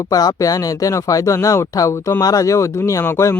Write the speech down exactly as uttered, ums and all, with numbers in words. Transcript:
ઉપર આપે અને તેનો ફાયદો ન ઉઠાવું તો મારા જેવો દુનિયામાં કોઈ.